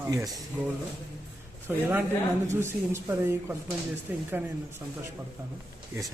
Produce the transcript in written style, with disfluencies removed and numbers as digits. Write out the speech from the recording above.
Goal. So ఇలాంటివి నన్ను చూసి ఇన్స్పైర్ అయ్యి కొంతమంది చేస్తే ఇంకా నేను సంతోషపడతాను. ఎస్.